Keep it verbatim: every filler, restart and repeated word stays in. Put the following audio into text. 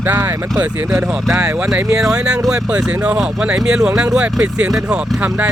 ได้มันเปิดเสียงเดินหอบได้ วันไหนเมียน้อยนั่งด้วยเปิดเสียงเดินหอบวันไหนเมียหลวงนั่งด้วยปิดเสียงเดินหอบทำได้